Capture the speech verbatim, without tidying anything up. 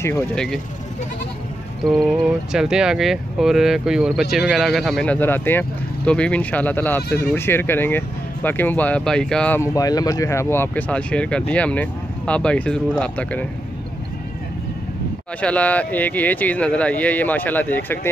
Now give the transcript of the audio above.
हो जाएगी। तो चलते हैं आगे और कोई और बच्चे वगैरह अगर हमें नज़र आते हैं तो भी, भी इंशाअल्लाह ताला आपसे ज़रूर शेयर करेंगे। बाकी भाई का मोबाइल नंबर जो है वो आपके साथ शेयर कर दिया हमने, आप भाई से ज़रूर राब्ता करें। माशाल्लाह एक ये चीज़ नज़र आई है, ये माशाल्लाह देख सकते हैं।